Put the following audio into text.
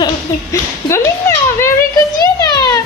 Galing na. Very good yan ah.